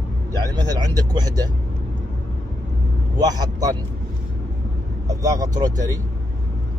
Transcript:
يعني مثلا عندك وحدة 1 طن الضاغط rotary.